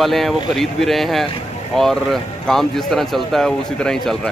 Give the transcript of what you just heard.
वाले हैं वो ख़रीद भी रहे हैं और काम जिस तरह चलता है वो उसी तरह ही चल रहा है।